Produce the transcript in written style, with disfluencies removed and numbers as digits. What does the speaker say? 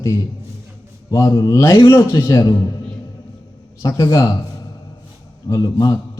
వారు లైవ్లో చూశారు. చక్కగా వాళ్ళు మా.